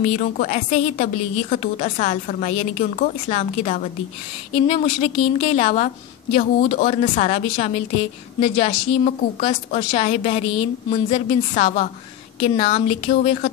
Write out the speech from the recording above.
अमीरों को ऐसे ही तबलीगी ख़तूत अरसाल फरमाई, यानी कि उनको इस्लाम की दावत दी। इनमें मुशरिकीन के अलावा यहूद और नसारा भी शामिल थे। नजाशी, मकूकस और शाह बहरीन मुंज़र बिन सावा के नाम लिखे हुए।